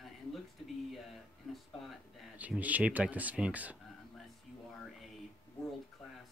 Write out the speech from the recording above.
And looks to be in a spot that It's even shaped like the Sphinx. Unless you are a world-class.